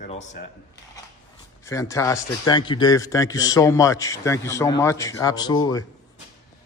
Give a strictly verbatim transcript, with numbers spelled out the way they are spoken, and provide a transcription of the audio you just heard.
That all set. Fantastic. Thank you, Dave. Thank you so much. Thank you so much. Absolutely.